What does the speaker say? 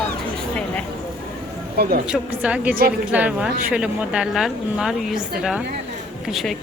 600 TL. Çok güzel gecelikler var. Şöyle modeller. Bunlar 100 lira. Bakın şöyle.